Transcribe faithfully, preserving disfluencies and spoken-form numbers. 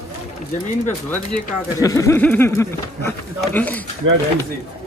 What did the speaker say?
जमीन पे सोच ये क्या करे।